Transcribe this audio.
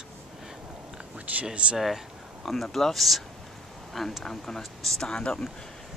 Which is on the bluffs, and I'm gonna stand up and